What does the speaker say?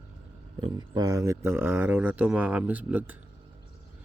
Ang pangit ng araw na to, mga kamis vlog.